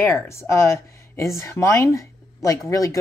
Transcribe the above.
Is mine like really good?